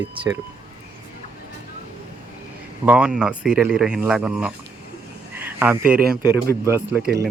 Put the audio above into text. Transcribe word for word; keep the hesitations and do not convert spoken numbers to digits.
ఇచ్చారు. బాగున్నావు, serial heroine లాగా ఉన్నావు. ఆమె పేరు ఏం పేరు? బిగ్ బాస్లోకి వెళ్ళింది.